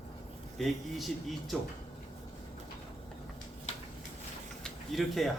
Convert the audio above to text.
122쪽 이렇게.